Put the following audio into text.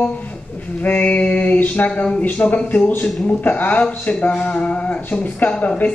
וישנו גם תיאור של דמות האב שמוזכר בהרבה.